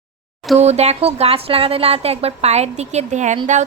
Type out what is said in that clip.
তো দেখো গাছ লাগাতে লাগাতে একবার পায়ের দিকে ধ্যান দাও।